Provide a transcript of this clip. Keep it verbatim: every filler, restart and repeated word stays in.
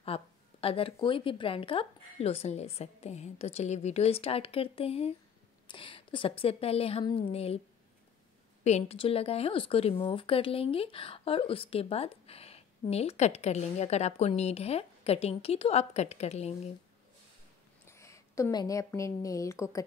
आप अदर कोई भी ब्रांड का आप लोशन ले सकते हैं। तो चलिए वीडियो स्टार्ट करते हैं। तो सबसे पहले हम नेल पेंट जो लगाए हैं उसको रिमूव कर लेंगे और उसके बाद नेल कट कर लेंगे। अगर आपको नीड है कटिंग की तो आप कट कर लेंगे। तो मैंने अपने नेल को कट।